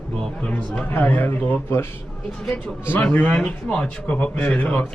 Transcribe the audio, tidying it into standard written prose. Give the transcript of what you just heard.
Dolaplarımız var. Her yerde dolap var. İçi de çok Bunlar güvenlikli mi, açıp kapatma şeyleri? Evet Abi. Bak.